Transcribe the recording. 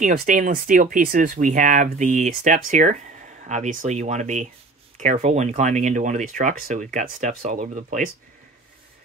Speaking of stainless steel pieces, we have the steps here. Obviously, you want to be careful when climbing into one of these trucks, so we've got steps all over the place.